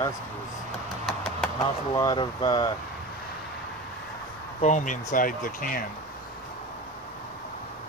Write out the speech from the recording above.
There's an awful lot of foam inside the can.